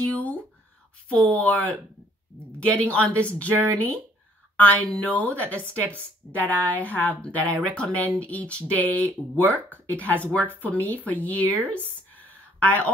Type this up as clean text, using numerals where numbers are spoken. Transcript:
You for getting on this journey. I know that the steps that I recommend each day work. It has worked for me for years. I